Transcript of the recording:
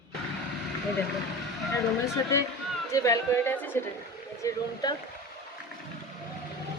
এই দেখো, এটা রুমের সাথে যে ব্যালকনিটা আছে সেটা, এই যে রুমটা।